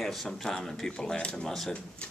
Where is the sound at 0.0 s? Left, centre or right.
Centre.